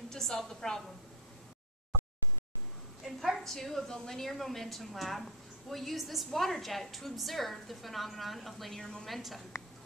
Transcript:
To solve the problem. In part 2 of the linear momentum lab, we'll use this water jet to observe the phenomenon of linear momentum.